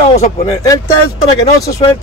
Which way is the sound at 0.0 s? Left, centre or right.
Centre.